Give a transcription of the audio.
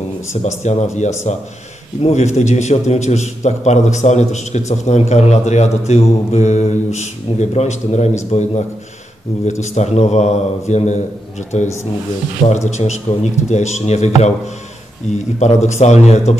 Sebastiana Villasa. I mówię, w tej 90 minucie już tak paradoksalnie troszeczkę cofnąłem Karola Dreja do tyłu, by już, mówię, bronić ten remis, bo jednak, mówię, tu z Tarnowa wiemy, że to jest, mówię, bardzo ciężko, nikt tutaj jeszcze nie wygrał i paradoksalnie to